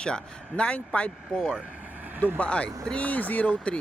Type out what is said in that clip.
954, Dubai 303.